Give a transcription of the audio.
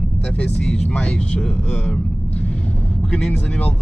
TFSIs mais pequeninos a nível.